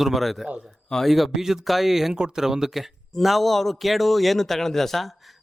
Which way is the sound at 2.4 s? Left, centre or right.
Centre.